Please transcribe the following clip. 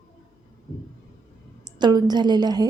तळून झालेले आहे.